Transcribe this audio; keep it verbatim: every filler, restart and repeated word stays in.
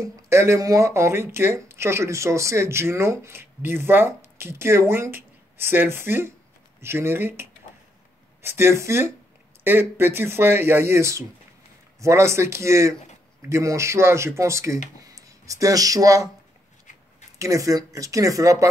Elle et moi, Enrique, Chocho du Sorcier, Gino, Diva, Kike Wink, Selfie, générique, Stéphie et Petit Frère Yayesu. Voilà ce qui est de mon choix. Je pense que c'est un choix qui ne, fait, qui ne fera pas.